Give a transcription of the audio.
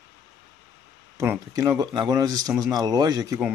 Pronto, aqui agora nós estamos na loja aqui com o